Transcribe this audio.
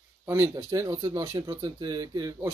Pamiętać, ten ocet ma 8%,